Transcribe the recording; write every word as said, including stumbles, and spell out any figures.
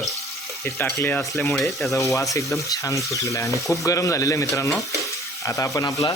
हे टाकले असल्यामुळे त्याचा वास एकदम छान सुटलेला आहे आणि खूप गरम झालेला आहे मित्रांनो. आता आपण आपला.